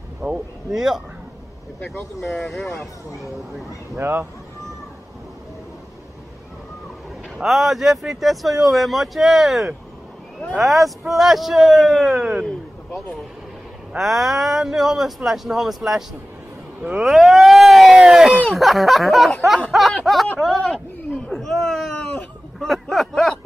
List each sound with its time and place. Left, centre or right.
0.2 s speech: centre
4.0 s speech: right
7.3 s speech: centre
13.9 s speech: centre
17.0 s a sound: centre
18.0 s speech: centre
21.3 s a sound: centre